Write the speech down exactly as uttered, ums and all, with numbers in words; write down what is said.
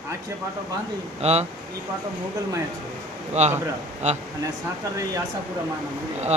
આંખે પાટો બાંધી હા એ પાટો મોગલમાં છે. હા. કબરા. હા. અને સાકર એ આશાપુરા માના મંદિર.